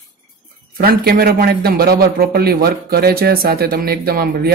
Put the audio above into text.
Front કેમેરો પણ એકદમ બરાબર પ્રોપરલી વર્ક કરે છે. સાથે તમને એકદમ આમ.